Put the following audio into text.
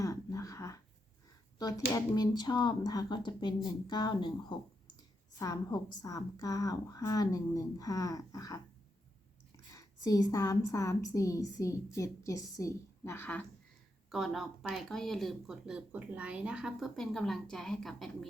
นะคะ ตัวที่แอดมินชอบนะคะก็จะเป็น 1916 3639 5115 นะคะ 4334 4774 นะคะ ก่อนออกไปก็อย่าลืมกด love กดไลค์นะคะ เพื่อเป็นกำลังใจให้กับแอดมิน